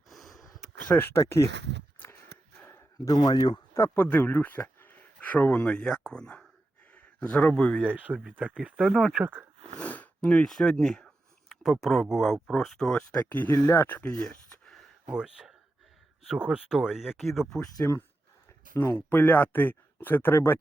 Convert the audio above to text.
Все ж таки, думаю, та подивлюся, що воно, як воно. Зробив я й собі такий станочок. Ну і сьогодні попробував. Просто ось такі гіллячки є. Ось. Сухостой, які, допустим, ну, пиляти це треба.